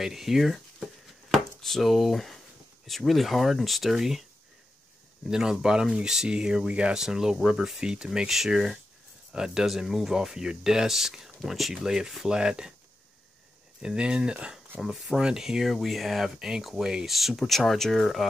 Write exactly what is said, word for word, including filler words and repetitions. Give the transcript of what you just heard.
Right here. So it's really hard and sturdy. And then on the bottom you see here we got some little rubber feet to make sure uh, it doesn't move off of your desk once you lay it flat. And then on the front here we have Ankway Supercharger. Uh,